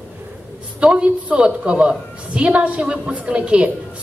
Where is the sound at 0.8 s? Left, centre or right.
Right.